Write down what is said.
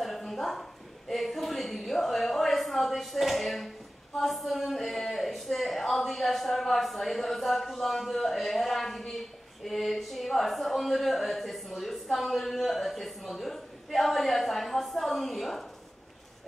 Tarafından kabul ediliyor. O esnada işte hastanın işte aldığı ilaçlar varsa ya da özel kullandığı herhangi bir şey varsa onları teslim alıyoruz. Kanlarını teslim alıyoruz ve ameliyathane hasta alınıyor.